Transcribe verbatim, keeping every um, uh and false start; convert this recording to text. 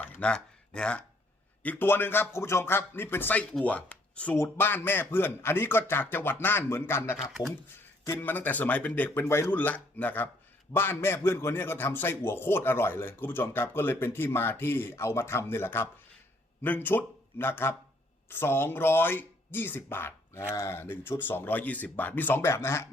นะเนี่ยฮะ อีกตัวหนึ่งครับคุณผู้ชมครับ นี่เป็นไส้อั่ว สูตรบ้านแม่เพื่อน อันนี้ก็จากจังหวัดน่านเหมือนกันนะครับ ผมกินมาตั้งแต่สมัยเป็นเด็กเป็นวัยรุ่นละนะครับ บ้านแม่เพื่อนคนนี้ก็ทำไส้อั่วโคตรอร่อยเลยคุณผู้ชมครับ ก็เลยเป็นที่มาที่เอามาทำนี่แหละครับ หนึ่งชุดนะครับสองร้อยยี่สิบ บาทอ่าหนึ่งชุด สองร้อยยี่สิบ บาท มี สอง แบบนะฮะ